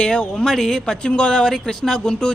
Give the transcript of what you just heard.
ఉమ్మడి పశ్చిమ గోదావరి, కృష్ణా, గుంటూరు.